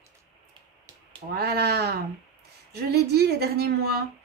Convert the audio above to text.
Voilà. Je l'ai dit les derniers mois.